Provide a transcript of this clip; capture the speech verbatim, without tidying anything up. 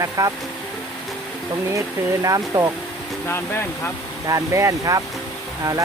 นะครับ ตรงนี้คือน้ำตก นานแบ้นครับ ด่านแบ้นครับ อ่า